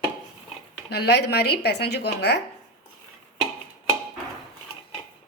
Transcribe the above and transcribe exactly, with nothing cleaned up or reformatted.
நல்லா இது மாதிரி பிசைஞ்சுக்கோங்க.